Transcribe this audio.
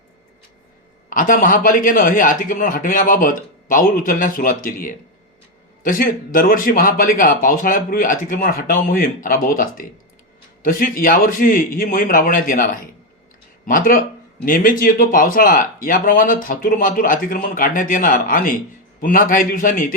आता महापालिकेनं हे अतिक्रमण हटवण्याबाबत पाऊल उचलण्यास सुरुवात केली आहे. तशी दरवर्षी महापालिका पावसाळ्यापूर्वी अतिक्रमण हटाव मोहीम राबवत असते. तशीच यावर्षीही ही मोहीम राबवण्यात येणार आहे. मात्र नेहमीच येतो पावसाळा याप्रमाणे थातूर मातूर अतिक्रमण काढण्यात येणार आणि पुन्हा काही दिवसांनी ते.